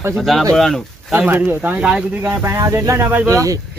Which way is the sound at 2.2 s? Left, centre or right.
Right.